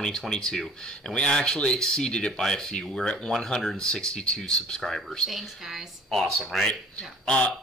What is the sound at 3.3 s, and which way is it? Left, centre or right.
Speech, centre.